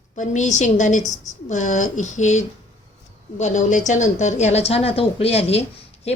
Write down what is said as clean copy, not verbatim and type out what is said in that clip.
पण मी शेंगदाणेच हे बनवल्याच्या नंतर याला छान आता उकळी आली आहे. हे.